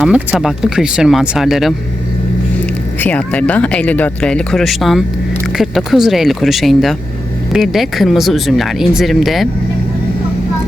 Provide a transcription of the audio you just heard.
Tabaklı kültür mantarları. Fiyatları da 54 lira 50 kuruştan 49 lira 50 kuruşa indi. Bir de kırmızı üzümler indirimde.